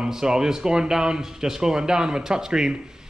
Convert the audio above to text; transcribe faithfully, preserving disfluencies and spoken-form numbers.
So I was just going down, just scrolling down my touchscreen.